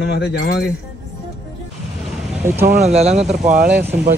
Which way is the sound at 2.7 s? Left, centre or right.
Right.